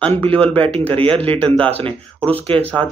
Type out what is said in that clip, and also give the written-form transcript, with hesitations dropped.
Unbelievable batting करी है लिटन दास ने। और उसके साथ।